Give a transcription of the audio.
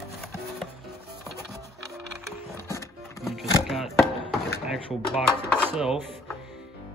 You just got the actual box itself.